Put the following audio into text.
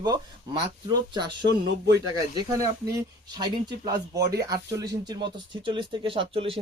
মাত্র 490 টাকায়, যেখানে আপনি 60 ইঞ্চি প্লাস বডি, 48 ইঞ্চির মতো, 46 থেকে 47।